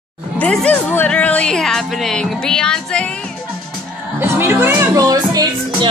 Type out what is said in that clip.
This is literally happening. Beyonce. Is Mina putting on roller skates? No.